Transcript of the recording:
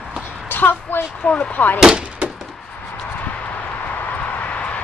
Toughway Porta Potty.